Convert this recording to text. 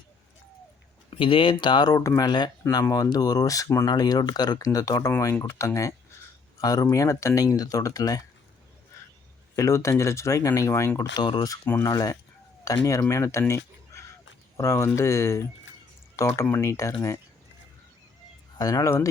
இதே தார் ரோட்டு மேலே நம்ம வந்து ஒரு வருஷத்துக்கு முன்னால் ஈரோட்டுக்காரருக்கு இந்த தோட்டம் வாங்கி கொடுத்தோங்க. அருமையான தென்னைங்க இந்த தோட்டத்தில். 75 லட்ச ரூபாய்க்கு அன்றைக்கி வாங்கி கொடுத்தோம் ஒரு வருஷத்துக்கு முன்னால். தண்ணி அருமையான தண்ணி பூரா வந்து தோட்டம் பண்ணிட்டாருங்க. அதனால் வந்து.